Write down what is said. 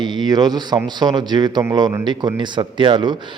ఈరోజు సంసోను జీవితంలో నుండి కొన్ని సత్యాలు.